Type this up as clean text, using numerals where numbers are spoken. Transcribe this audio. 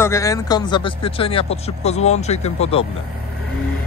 Encon, zabezpieczenia pod szybkozłącze i tym podobne.